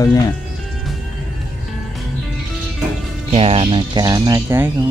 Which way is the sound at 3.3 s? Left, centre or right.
Right.